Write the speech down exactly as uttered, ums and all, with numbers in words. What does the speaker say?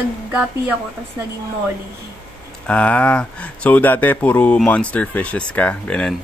Nag-guppy ako, tapos naging molly. Ah, so dati puro monster fishes ka, ganun.